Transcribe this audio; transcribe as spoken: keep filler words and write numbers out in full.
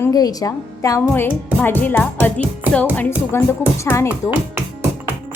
घ्यायच्या, त्यामुळे भाजीला अधिक चव आणि सुगंध खूप छान येतो.